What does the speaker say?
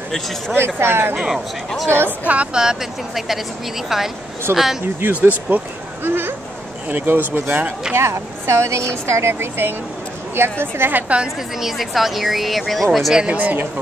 And she's trying to find that game so you can see. Ghosts pop up and things like that. Is really fun. So you use this book, and it goes with that? Yeah. So then you start everything. You have to listen to headphones because the music's all eerie. It really puts you in the mood.